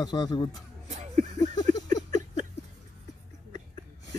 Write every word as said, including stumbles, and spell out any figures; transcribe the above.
Suase gutu.